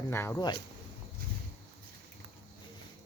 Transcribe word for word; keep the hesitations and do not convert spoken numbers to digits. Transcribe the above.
หนาวด้วย